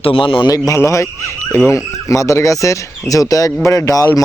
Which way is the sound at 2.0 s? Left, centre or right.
Left.